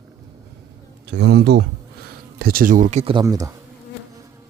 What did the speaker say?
자, 요놈도 대체적으로 깨끗합니다.